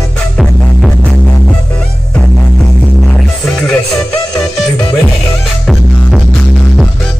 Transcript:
Federation Remix.